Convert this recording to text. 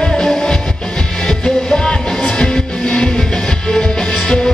The lion's beneath the